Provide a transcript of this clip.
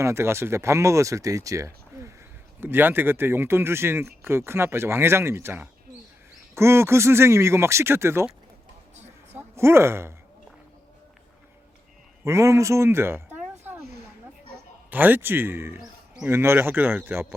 한테 갔을 때 밥 먹었을 때 있지. 니한테 그때 용돈 주신 그 큰아빠 이제 왕 회장님 있잖아. 그 선생님 이거 막 시켰대도? 진짜? 그래. 얼마나 무서운데. 다른 사람은 안 왔어? 다 했지. 옛날에 학교 다닐 때 아빠.